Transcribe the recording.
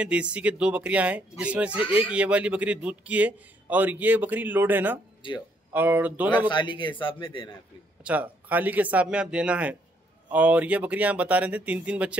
देसी के दो बकरियां हैं, जिसमें से एक ये वाली बकरी दूध की है और ये बकरी लोड है ना? जी। और दोनों खाली के हिसाब में देना है अपनी। अच्छा, खाली के हिसाब में आप देना है। और ये बकरियां आप बता रहे थे 3-3 बच्चे।